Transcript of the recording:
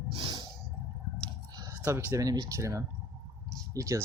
Tabii ki de benim ilk kelimem. İlk yazacağım.